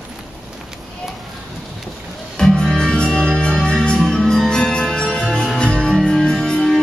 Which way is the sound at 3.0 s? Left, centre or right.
Centre.